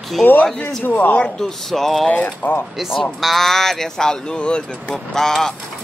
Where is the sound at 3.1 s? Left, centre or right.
Centre.